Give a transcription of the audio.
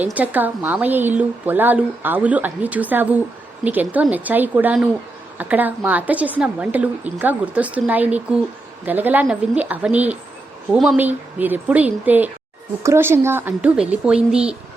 ఎంచక్కా మామయ్య ఇల్లు, పొలాలు, ఆవులు అన్నీ చూశావు. నీకెంతో నచ్చాయి కూడాను. అక్కడ మా అత్త చేసిన వంటలు ఇంకా గుర్తొస్తున్నాయి నీకు. గలగలా నవ్వింది అవని. ఓ మమ్మీ, మీరెప్పుడు ఇంతే ఉక్రోషంగా అంటూ వెళ్ళిపోయింది.